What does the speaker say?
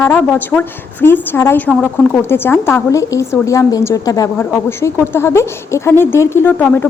সারা বছর ফ্রিজ ছাড়াই সংরক্ষণ করতে চান তাহলে এই সোডিয়াম বেনজোয়েটটা ব্যবহার অবশ্যই করতে হবে। এখানে 1.5 কিলো টমেটো।